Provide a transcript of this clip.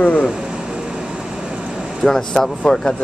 Do you want to stop before it cuts?